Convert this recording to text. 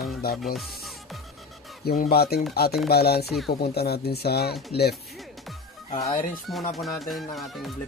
Tapos yung ating balance ipupunta natin sa left. Arrange muna po natin ang ating.